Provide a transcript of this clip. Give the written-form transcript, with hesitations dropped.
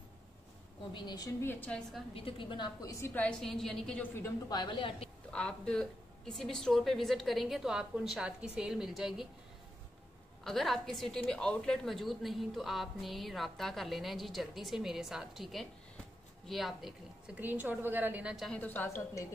Combination भी अच्छा है इसका भी। तकरीबन आपको इसी प्राइस रेंज यानी कि जो freedom to bye वाले आर्टिकल, तो आप किसी भी स्टोर पे विजिट करेंगे तो आपको निशात की सेल मिल जाएगी। अगर आपकी सिटी में आउटलेट मौजूद नहीं तो आपने राब्ता कर लेना है जी जल्दी से मेरे साथ, ठीक है। ये आप देख लें, स्क्रीनशॉट वगैरह लेना चाहें तो साथ साथ लेते।